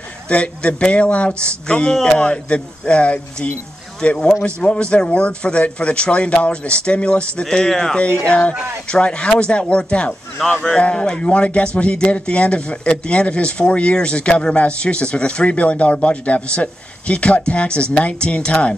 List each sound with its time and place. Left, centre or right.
0.3 s a man's voice: left